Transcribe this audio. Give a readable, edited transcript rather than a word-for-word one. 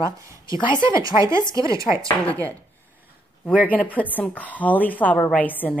If you guys haven't tried this, give it a try. It's really good. We're going to put some cauliflower rice in